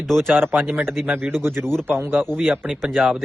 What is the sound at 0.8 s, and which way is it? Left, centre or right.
Speech, centre.